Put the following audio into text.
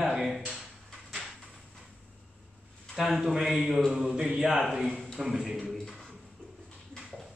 Tanto meglio degli altri, non mi sento io.